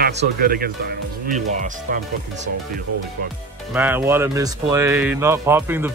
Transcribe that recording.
Not so good against dinos. We lost. I'm fucking salty. Holy fuck. Man, what a misplay. Not popping the